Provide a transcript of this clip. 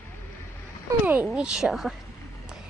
Ей, нічого.